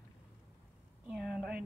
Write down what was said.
And I